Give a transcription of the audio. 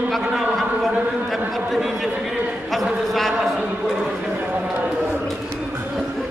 پکناوہن گۄڈٕ، تَمہِ پتہٕ تٔری ژےٚ فِکرِ حضرت زہرا سٕنٛز کورِ کِتھ کٔنۍ پکناوہن۔